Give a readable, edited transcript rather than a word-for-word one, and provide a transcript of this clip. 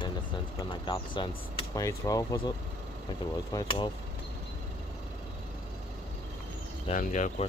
It's been like that since 2012, was it? I think it was 2012. Then yeah, of course.